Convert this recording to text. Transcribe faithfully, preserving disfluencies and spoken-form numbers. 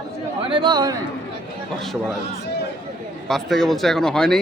পাঁচশো বাড়ায় দিচ্ছে। পাঁচ থেকে বলছে এখনো হয়নি।